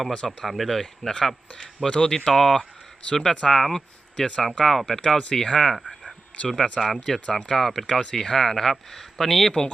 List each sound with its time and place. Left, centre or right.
0.3 s speech: centre
0.7 s speech: centre
1.9 s speech: centre
6.3 s speech: left
6.7 s speech: centre